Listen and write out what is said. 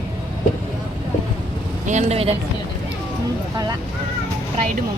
എങ്ങനെയുണ്ട് മീര? കൊള്ളാം. ഫ്രൈഡ്.